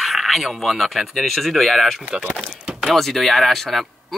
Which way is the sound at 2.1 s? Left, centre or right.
Centre.